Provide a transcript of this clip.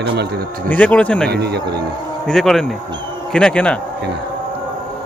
এটা মাল্টিগ্রাফটিং। নিজে করেছেন নাকি? নিজে করিনি। নিজে করেননি? কেনা কেনা? কেনা।